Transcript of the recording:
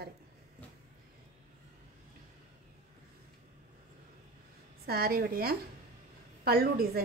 சாரியுடைய பல்லு டிசைன்.